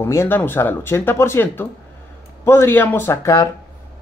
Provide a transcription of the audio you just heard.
Recomiendan usar al 80%, podríamos sacar